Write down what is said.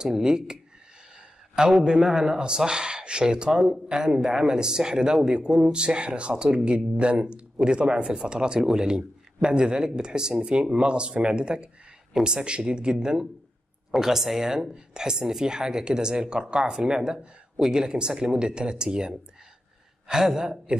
ليك، أو بمعنى أصح شيطان قام بعمل السحر ده، وبيكون سحر خطير جدا، ودي طبعا في الفترات الأولى ليه. بعد ذلك بتحس إن في مغص في معدتك، إمساك شديد جدا، غثيان، تحس إن في حاجة كده زي القرقعة في المعدة، ويجي لك إمساك لمدة 3 أيام. هذا.